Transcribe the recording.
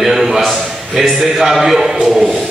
Nomás este cambio o